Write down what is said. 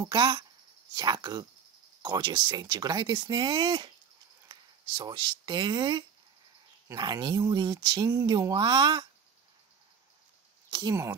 が150センチぐらいですね。そして何より珍魚は気持